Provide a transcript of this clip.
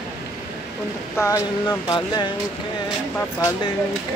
Punta tayo ng palengke, papalengke.